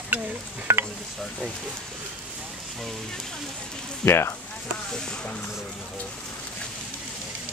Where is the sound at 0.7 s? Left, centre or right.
Right.